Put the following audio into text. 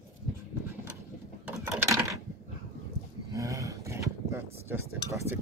Okay, that's just a plastic.